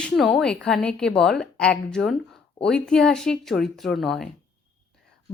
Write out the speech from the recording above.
কৃষ্ণ এখানে কেবল একজন ঐতিহাসিক চরিত্র নয়।